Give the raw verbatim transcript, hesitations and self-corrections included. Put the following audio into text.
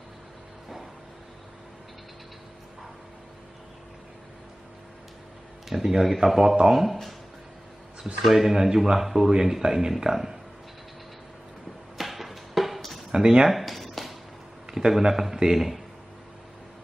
Ya, tinggal kita potong sesuai dengan jumlah peluru yang kita inginkan. Nantinya kita gunakan seperti ini.